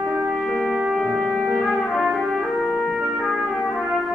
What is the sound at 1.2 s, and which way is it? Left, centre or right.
Trumpet, centre.